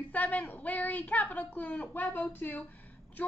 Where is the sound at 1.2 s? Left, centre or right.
Left.